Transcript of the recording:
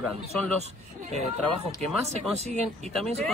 Son los trabajos que más se consiguen y también se